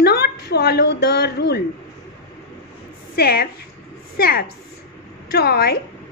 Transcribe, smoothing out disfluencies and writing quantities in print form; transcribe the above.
Not follow the rule. Chef, chefs, toy,